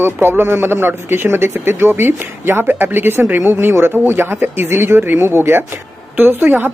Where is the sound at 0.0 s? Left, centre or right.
Right.